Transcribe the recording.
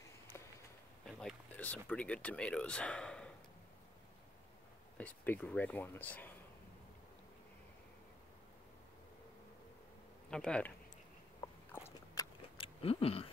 And like, there's some pretty good tomatoes. Nice big red ones. Not bad. Mmm.